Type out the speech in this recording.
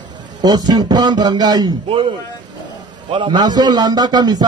Osurprendre ngai, nazolandaka misala.